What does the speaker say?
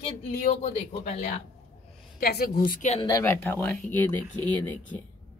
लियो को देखो पहले आप, कैसे घुस के अंदर बैठा हुआ है। ये देखिए, ये देखिए।